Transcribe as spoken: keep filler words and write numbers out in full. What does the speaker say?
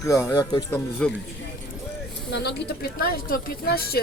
Jakoś tam zrobić. Na nogi to piętnaście, to piętnaście.